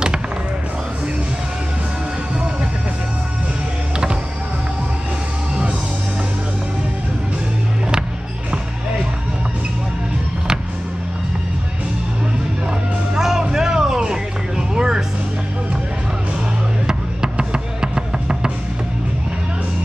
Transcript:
Oh no! The worst.